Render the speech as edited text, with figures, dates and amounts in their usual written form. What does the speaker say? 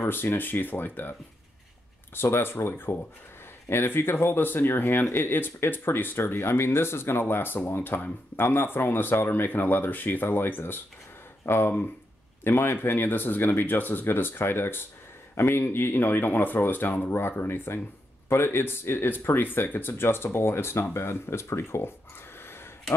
Seen a sheath like that. So that's really cool. And if you could hold this in your hand, it's pretty sturdy. I mean, this is going to last a long time. I'm not throwing this out or making a leather sheath. I like this. In my opinion, this is going to be just as good as Kydex. I mean, you know, you don't want to throw this down on the rock or anything. But it's pretty thick. It's adjustable. It's not bad. It's pretty cool.